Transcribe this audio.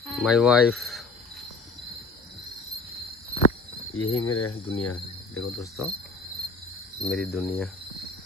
My wife, यही मेरे दुनिया है। देखो दोस्तों, मेरी दुनिया।